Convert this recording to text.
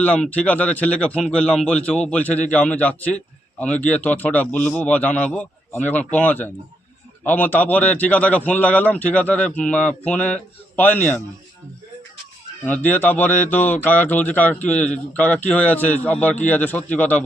করলাম, ঠিকাদারের ছেলেকে ফোন করলাম, ও বলছে যে কি আমি যাচ্ছি, আমি গিয়ে তথ্যটা বলবো বা জানাবো, আমি এখন পৌঁছাইনি। আমার তারপরে ঠিকাদারকে ফোন লাগালাম, ঠিকাদারের ফোনে পাইনি আমি। দিয়ে তারপরে তো কাকাকে বলছি, কাকা কী হয়ে আছে, আবার কী আছে, সত্যি কথা।